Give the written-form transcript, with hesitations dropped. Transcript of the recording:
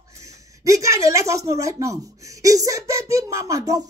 The guy they let us know right now. He said, baby mama don't.